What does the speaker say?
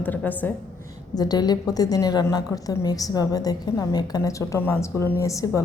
কাছে যে ডেলি প্রতিদিনই রান্না করতে মিক্সভাবে। দেখেন আমি এখানে ছোটো মাছগুলো নিয়েছি।